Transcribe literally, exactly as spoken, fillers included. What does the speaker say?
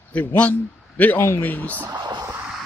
The one, the only.